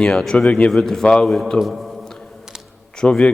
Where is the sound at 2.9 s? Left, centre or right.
Centre.